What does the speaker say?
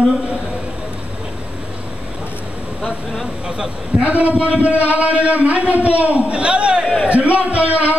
పేదల పాలి ఆలారి గారి నాయకత్వం, జిల్లా టైగర్.